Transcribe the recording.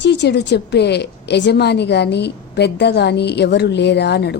చెడు చెప్పే యజమాని గాని పెద్ద గాని ఎవరు లేరా అని.